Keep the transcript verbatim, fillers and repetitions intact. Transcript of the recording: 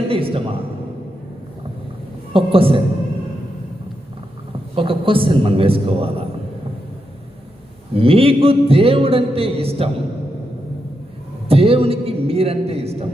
అంటే ఇష్టమా? ఒక క్వశ్చన్ ఒక క్వశ్చన్ మనం వేసుకోవాలా. మీకు దేవుడంటే ఇష్టం, దేవునికి మీరంటే ఇష్టం.